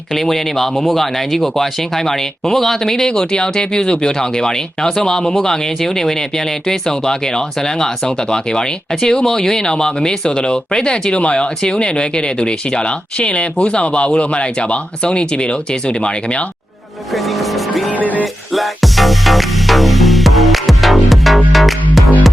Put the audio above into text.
ကလေးမွေးတဲ့နေ့မှာမမို့ကနိုင်ကြီးကိုကွာရှင်းခိုင်းပါတယ်။မမို့ကသမီးလေးကိုတယောက်တည်းပြုစုပျိုးထောင်ခဲ့ပါတယ်။နောက်ဆုံးမှာမမို့ကငယ်ချေဦးတင်ဝင်းနဲ့ပြန်လည်တွေ့ဆုံသွားခဲ့တော့ဇလန်းကအဆုံးသတ်သွားခဲ့ပါတယ်။အခြေဦးမို့ရွရင်အောင်မှမမေ့ဆိုသလိုပရိသတ်ကြီးတို့မှရောအခြေဦးနဲ့လွဲခဲ့တဲ့သူတွေရှိကြလား။ရှင်းလဲဖူးစာမပါဘူးလို့မှတ်လိုက်ကြပါ။အဆုံးထိကြည့်ပေးလို့ကျေးဇူးတင်ပါတယ်ခင်ဗျာ။ Crazy 'cause I'm speeding it like.